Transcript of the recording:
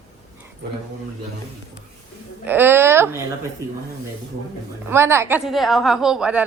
บ่ได้ผมเหลืองอีก เออ แม่เราไปซื้อมาให้ในบุคคล มันน่ะก็สิได้เอาผ้าห่มอันนั้น